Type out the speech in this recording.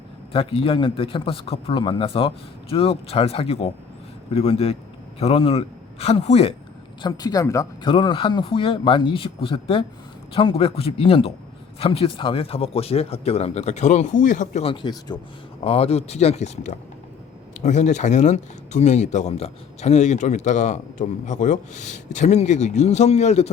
대학교 2학년 때 캠퍼스 커플로 만나서 쭉 잘 사귀고 그리고 이제 결혼을 한 후에, 참 특이합니다. 결혼을 한 후에 만 29세 때 1992년도 34회 사법고시에 합격을 합니다. 그러니까 결혼 후에 합격한 케이스죠. 아주 특이한 케이스입니다. 현재 자녀는 두 명이 있다고 합니다. 자녀 얘기는 좀 이따가 좀 하고요. 재밌는 게 그 윤석열 대통령.